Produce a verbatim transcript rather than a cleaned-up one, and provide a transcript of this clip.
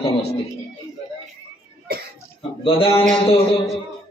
अस्ति। गदा आनयतु।